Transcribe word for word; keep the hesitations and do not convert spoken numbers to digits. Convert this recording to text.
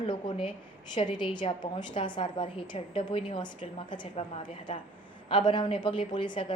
લોકોને શરીરે ઈજા પહોંચતા સારવાર હેઠળ ડભોઈની હોસ્પિટલમાં ખસેડવામાં આવ્યા હતા. આ બનાવને પગલે પોલીસે.